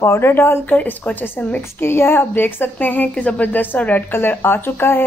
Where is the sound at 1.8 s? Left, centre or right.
Left.